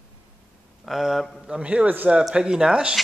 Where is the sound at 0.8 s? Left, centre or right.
Centre.